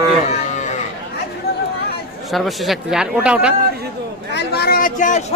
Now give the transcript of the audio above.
সর্বশেষ 31। আর ওটা ওটা?